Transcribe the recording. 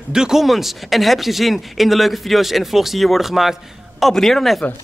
de comments. En heb je zin in de leuke video's en de vlogs die hier worden gemaakt? Abonneer dan even.